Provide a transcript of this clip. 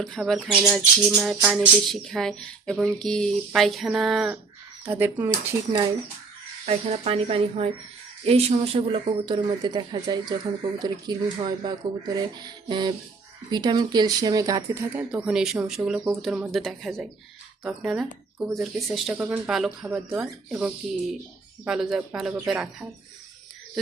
খাবার খায় না, ঝিমায়, পানি বেশি খায় এবং কি পায়খানা তাদের ঠিক নাই, পায়খানা পানি পানি হয়। এই সমস্যাগুলো কবুতরের মধ্যে দেখা যায় যখন কবুতরের কৃমি হয় বা কবুতরের ভিটামিন ক্যালসিয়ামে ঘাটতি থাকে, তখন এই সমস্যাগুলো কবুতরের মধ্যে দেখা যায়। তো আপনারা কবুতরকে চেষ্টা করবেন ভালো খাবার দেওয়ার এবং কি ভালোভাবে রাখার। তো।